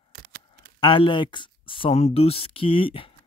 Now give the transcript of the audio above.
Alex Sandusky.